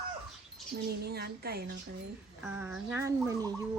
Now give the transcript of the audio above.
มื้อนี้มีงานไก่เนาะก็เลย งานมื้อนี้อยู่